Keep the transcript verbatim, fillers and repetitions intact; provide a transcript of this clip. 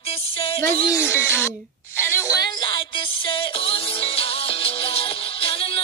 Vas-y, continue.